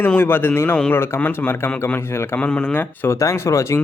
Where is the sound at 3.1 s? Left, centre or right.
Left.